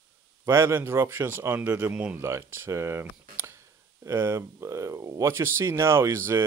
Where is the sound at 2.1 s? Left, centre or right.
Right.